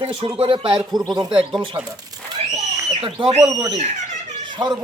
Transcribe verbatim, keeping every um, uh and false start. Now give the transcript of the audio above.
থেকে শুরু করে পায়ের খুর পর্যন্ত একদম সাদা, একটা ডবল বডি সর্ব।